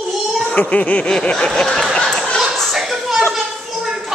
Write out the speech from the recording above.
War? What signifies that foreign